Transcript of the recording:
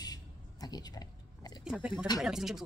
Package.